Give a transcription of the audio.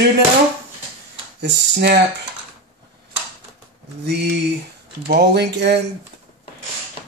Do now is snap the ball link end.